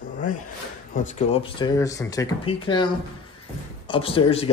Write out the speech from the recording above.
All right, let's go upstairs and take a peek now. Upstairs, you got